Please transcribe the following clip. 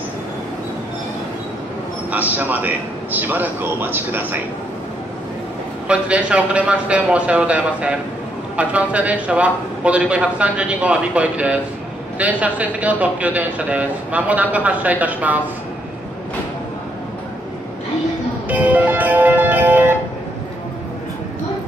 発車までしばらくお待ちください。本日電車遅れまして申し訳ございません。8番線電車は踊り子132号我孫子駅です。電車指定席の特急電車です。まもなく発車いたします。ありがとうございます。